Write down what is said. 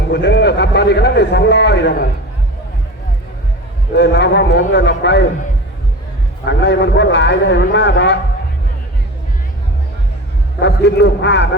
คุณเด้อครับ ตอนนี้กำลังได้ 200 นะครับ เอิ้นเอาพ่อหมอเอิ้นออกไป ทางในมันคนหลายเลย มันมาบ่ ครับ คิดลูกพลาดนะ